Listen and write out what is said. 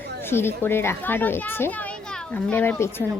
সিঁড়ি করে রাখা রয়েছে। আমরা এবার পেছন।